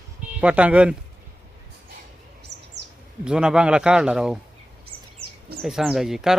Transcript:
पटांगण जुना बांगला काढला राव, काय सांगायची.